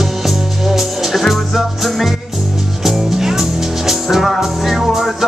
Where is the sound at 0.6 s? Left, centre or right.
Centre.